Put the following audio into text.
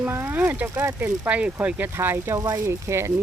มาเจ้าก็เต้นไปข่อยจะถ่ายเจ้าไว้แค่นี้